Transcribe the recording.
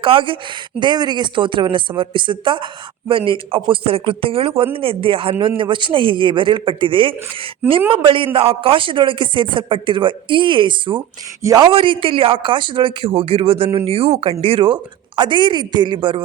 ದೇವರಿಗೆ ಸ್ತೋತ್ರವನ್ನು ಸಮರ್ಪಿಸುತ್ತಾ ಬನ್ನಿ. ಅಪೊಸ್ತಲರ ಕೃತ್ಯಗಳು 1ನೇ ಅಧ್ಯಾಯ 11ನೇ ವಚನ ಹೀಗೆ ಬರೆಯಲ್ಪಟ್ಟಿದೆ: ನಿಮ್ಮ ಬಳಿಯಿಂದ ಆಕಾಶದೊಳಗೆ ಸೇರಿಸಲ್ಪಟ್ಟಿರುವ ಈ ಯೇಸು ಯಾವ ರೀತಿಯಲ್ಲಿ ಆಕಾಶದೊಳಕ್ಕೆ ಹೋಗಿರುವುದನ್ನು ನೀವು ಕಂಡಿರೋ, ಅದೇ ರೀತಿಯಲ್ಲಿ ಬರುವ.